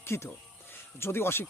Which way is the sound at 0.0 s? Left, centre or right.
Left.